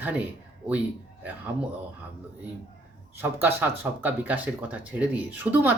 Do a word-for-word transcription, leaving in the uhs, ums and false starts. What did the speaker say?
এখানে ওই হাম হাম- এই সবকা সাথ সবকা বিকাশের কথা ছেড়ে দিয়ে শুধুমাত্র।